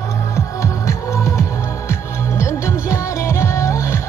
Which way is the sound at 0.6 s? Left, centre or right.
Left.